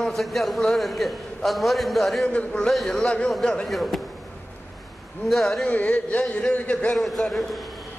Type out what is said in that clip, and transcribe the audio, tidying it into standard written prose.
சக்தி அதுக்குள்ளே இருக்கு. அது மாதிரி இந்த அறிவுங்கிறதுக்குள்ளே எல்லாமே வந்து அடங்கிடும். இந்த அறிவு ஏன் இறைவனுக்கே பேர் வச்சாரு?